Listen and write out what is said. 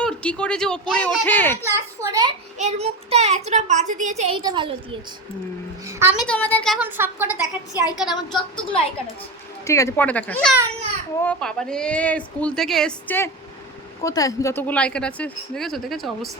কি করে যে ওপরে ওঠে। ক্লাস 4-এর এর মুখটা এতটা বাজে দিয়েছে, এইটা ভালো দিয়েছে। আমি তোমাদেরকে এখন সব কটা দেখাচ্ছি I card, আমার যতগুলো I card আছে। ঠিক আছে, পরে দেখা। না না। ও বাবা রে, স্কুল থেকে এসছে, কোথায় যতগুলো I card আছে দেখেছো, দেখেছো অবস্থা।